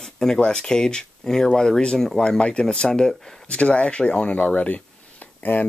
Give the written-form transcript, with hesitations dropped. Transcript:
In a glass cage. And here, why the reason why Mike didn't send it is because I actually own it already. And